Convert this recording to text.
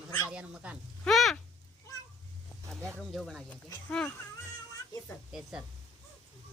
મનોહર બારિયાનું મકાન. હા. આ બેડરૂમ જેવું બનાવ્યું છે. હા. કેસર. કેસર.